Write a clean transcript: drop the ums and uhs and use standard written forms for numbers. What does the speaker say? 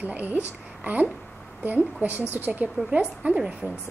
Age, and then questions to check your progress and the references.